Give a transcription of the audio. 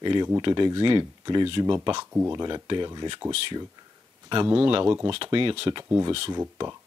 et les routes d'exil que les humains parcourent de la terre jusqu'aux cieux. Un monde à reconstruire se trouve sous vos pas.